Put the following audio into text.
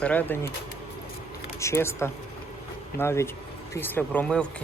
Всередині чиста, навіть після промивки.